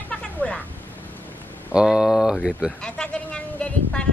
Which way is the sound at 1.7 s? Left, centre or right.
Centre.